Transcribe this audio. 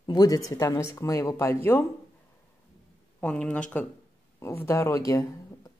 Будет цветоносик, мы его польем. Он немножко в дороге.